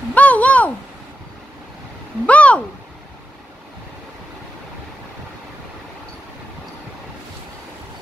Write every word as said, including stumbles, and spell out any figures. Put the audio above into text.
Bow wow. Bow.